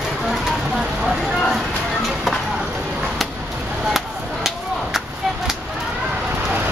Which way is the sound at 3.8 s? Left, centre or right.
Centre.